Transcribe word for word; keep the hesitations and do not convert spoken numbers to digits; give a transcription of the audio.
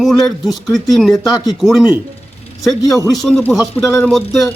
তৃণমূলের দুষ্কৃতী নেতা কি কর্মী, সে গিয়ে হরিশ্চন্দ্রপুর হসপিটালের মধ্যে।